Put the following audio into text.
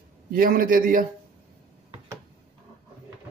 ये हमने दे दिया।